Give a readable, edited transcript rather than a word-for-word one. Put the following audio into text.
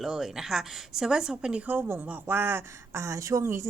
เลยนะคะ Seven of Pentacles บ่งบอกว่าช่วงนี้